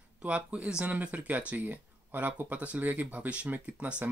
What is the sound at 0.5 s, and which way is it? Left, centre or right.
Speech, centre.